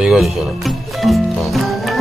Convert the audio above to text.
一个就行了。啊。